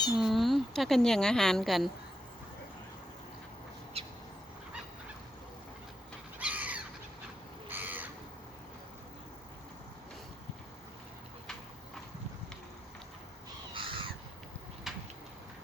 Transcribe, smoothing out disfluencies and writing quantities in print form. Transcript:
พากันแย่งอาหารกัน